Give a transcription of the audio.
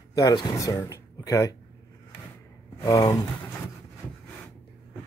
that is concerned. Okay.